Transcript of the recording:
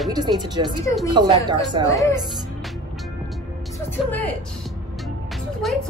We just need to just collect ourselves. This was too much. This was way too